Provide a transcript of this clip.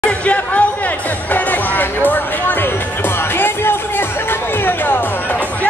Jeff Hogan just finished in 4:20. Daniel Santolino.